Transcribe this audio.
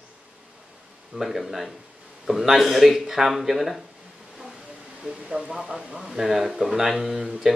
មិនកំណាញ់កំណាញ់រិះធម្មអញ្ចឹងណា ណាកំណាញ់អញ្ចឹង។